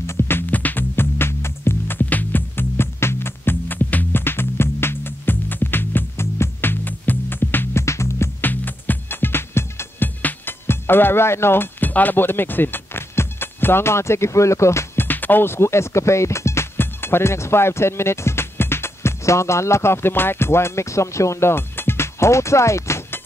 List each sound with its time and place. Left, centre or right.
0.0 s music: left
7.8 s music: left
8.4 s music: left
15.0 s speech: left